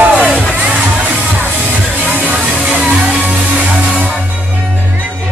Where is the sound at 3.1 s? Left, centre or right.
Right.